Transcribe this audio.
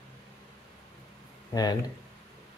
And.